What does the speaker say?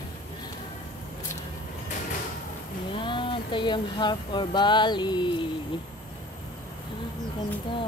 Yan, ito yung Harper Valley. Ang ganda.